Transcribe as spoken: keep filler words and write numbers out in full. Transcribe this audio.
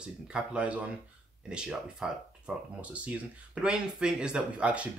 Didn't capitalize on, an issue that we've had throughout most of the season. But the main thing is that we've actually